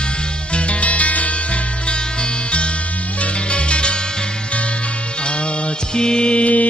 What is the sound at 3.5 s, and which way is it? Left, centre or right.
Music, left.